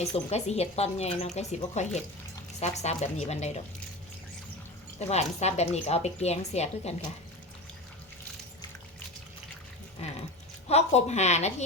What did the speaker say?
ส้มไก่สิเฮ็ดตอนใหญ่เนาะไก่สิบ่ค่อยเฮ็ดสับๆแบบนี้ปานใดดอก แต่ว่าอันสับแบบนี้ก็เอาไปแกงแซ่บคือกันค่ะ พอครบ5 นาที